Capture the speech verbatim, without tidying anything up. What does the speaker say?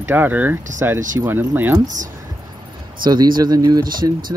Daughter decided she wanted lambs. So these are the new addition to